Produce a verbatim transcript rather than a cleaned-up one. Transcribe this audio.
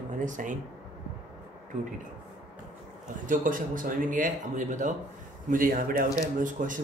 Minus sine two theta. जो question आपको समझ में नहीं आया, आप मुझे बताओ, मुझे यहाँ पे डाउट है, मैं उस क्वेश्चन।